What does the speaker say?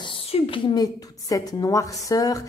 Sublimer toute cette noirceur.